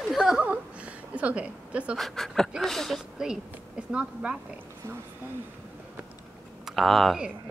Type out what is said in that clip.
No, it's okay. Just because it's just please. It's not rapid. It's not standard. Ah. Here.